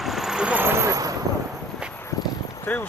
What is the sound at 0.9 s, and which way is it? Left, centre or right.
Vehicle, right.